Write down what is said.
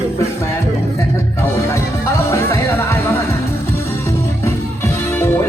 เป็นแฟนของแท้เก่าใจเอาแล้วไปใส่ละลายบ้างนะ โอ้ย